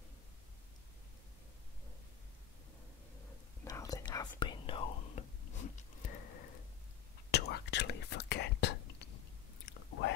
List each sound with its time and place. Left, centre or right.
3.9 s whispering: left